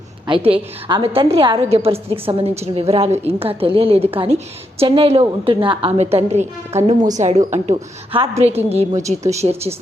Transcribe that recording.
అయితే ఆమె తండ్రి ఆరోగ్య పరిస్థితికి సంబంధించిన వివరాలు ఇంకా తెలియలేదు. కానీ చెన్నైలో ఉంటున్న ఆమె తండ్రి కన్నుమూశాడు అంటూ హార్ట్ బ్రేకింగ్ ఈమోజీతో షేర్ చేసిన.